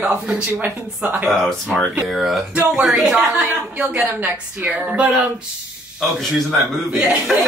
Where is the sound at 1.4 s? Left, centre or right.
Centre.